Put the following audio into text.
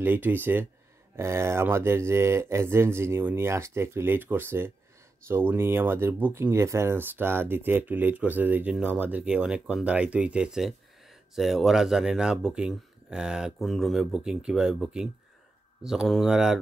Late হয়েছে। আমাদের যে এজেন্ট যিনি, উনি আসতে একটু লেট করছে। সো উনি আমাদের বুকিং রেফারেন্সটা দিতে একটু লেট করছে, এই জন্য আমাদেরকে অনেকক্ষণ দাঁড়াইতে হইতেছে। যে ওরা জানে না বুকিং কোন রুমে বুকিং, কীভাবে বুকিং। যখন ওনারা